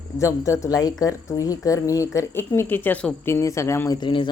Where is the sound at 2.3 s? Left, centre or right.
Left.